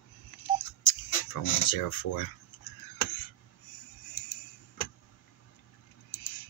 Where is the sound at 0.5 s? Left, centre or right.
Left.